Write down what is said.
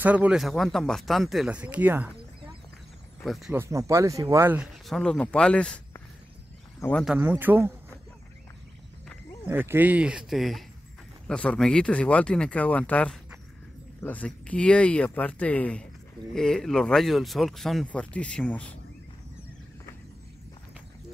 Los árboles aguantan bastante la sequía. Pues los nopales igual, son los nopales, aguantan mucho. Aquí las hormiguitas igual tienen que aguantar la sequía y aparte los rayos del sol que son fuertísimos.